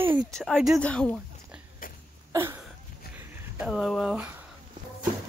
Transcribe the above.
I did that once. LOL.